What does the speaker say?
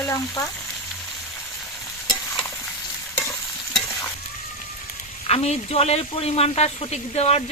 লঙ্কা। আমি জলের পরিমাণটা সঠিক দেওয়ার।